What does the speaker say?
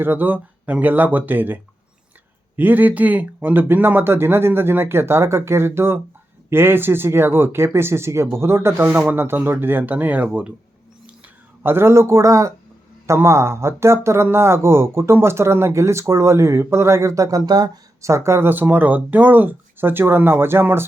ಇರೋದು ನಮಗೆಲ್ಲ ಗೊತ್ತೇ ಇದೆ. ಈ ರೀತಿ ಒಂದು ಭಿನ್ನಮತ ದಿನದಿಂದ ದಿನಕ್ಕೆ ತಾರಕಕ್ಕೇರಿದ್ದು ಎಐಸಿಸಿಗೆ ಹಾಗೂ ಕೆಪಿಸಿಸಿಗೆ ಬಹುದೊಡ್ಡ ತಲೆನೋವನ್ನು ತಂದೊಡ್ಡಿದೆ ಅಂತಲೇ ಹೇಳ್ಬೋದು. ಅದರಲ್ಲೂ ಕೂಡ ತಮ್ಮ ಅತ್ಯಾಪ್ತರನ್ನು ಹಾಗೂ ಕುಟುಂಬಸ್ಥರನ್ನು ಗೆಲ್ಲಿಸಿಕೊಳ್ಳುವಲ್ಲಿ ವಿಫಲರಾಗಿರ್ತಕ್ಕಂಥ ಸರ್ಕಾರದ ಸುಮಾರು 17 ಸಚಿವರನ್ನು ವಜಾ ಮಾಡಿಸ್.